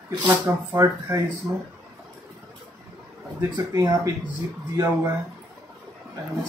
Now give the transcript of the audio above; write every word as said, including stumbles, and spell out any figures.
कितना कंफर्ट है इसमें। आप देख सकते हैं यहाँ पे एक जिप दिया हुआ है पहनने।